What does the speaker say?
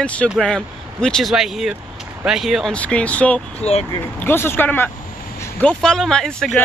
Instagram, which is right here on screen. So go subscribe to my, go follow my Instagram.